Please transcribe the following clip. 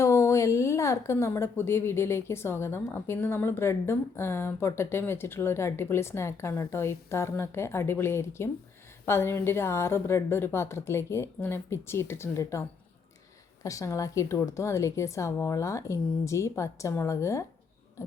Hello, എല്ലാവർക്കും നമ്മുടെ പുതിയ വീഡിയോയിലേക്ക് സ്വാഗതം. അപ്പോൾ ഇന്ന് നമ്മൾ ബ്രെഡും പൊട്ടറ്റോയും വെച്ചിട്ടുള്ള ഒരു അടിപൊളി സ്നാക്കാണ് കേട്ടോ. ഇഫ്താറിനൊക്കെ അടിപൊളിയായിരിക്കും. അപ്പോൾ അതിനുവേണ്ടി ഒരു 6 ബ്രെഡ് ഒരു പാത്രത്തിലേക്ക് ഇങ്ങനെ പിച്ചിയിട്ടിട്ടുണ്ട് കേട്ടോ. കഷ്ണങ്ങളാക്കി ഇട്ട് കൊടുത്തു. അതിലേക്ക് സവോള, ഇഞ്ചി, പച്ചമുളക്,